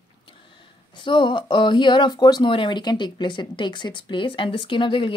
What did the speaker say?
So here, of course, no remedy can take place. It takes its place, and the skin of the